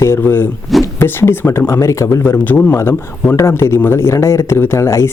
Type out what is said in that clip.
தேர்வு. West Indies மற்றும் அமெரிக்காவில் வரும் ஜூன் மாதம் 1ஆம் தேதி முதல் 2024.